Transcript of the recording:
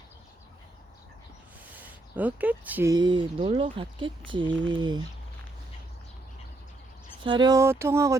없겠지. 놀러 갔겠지. 사료통하고.